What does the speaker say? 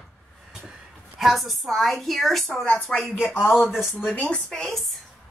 Has a slide here, so that's why you get all of this living space.